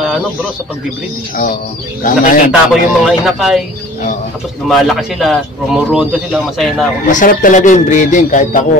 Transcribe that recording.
Ano bro, sa pagbi-breed. Oo. Tama yan. Nakikita ko yung mga inakay, Oo. tapos lumalaki sila, rumuronda sila, masaya na ako. Masarap talaga yung breeding kahit ako.